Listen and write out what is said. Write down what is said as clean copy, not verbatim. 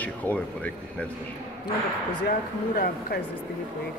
O projektih ne zdrži. No, ampak Kozjak, Mura, kaj je zdaj s temi projekti?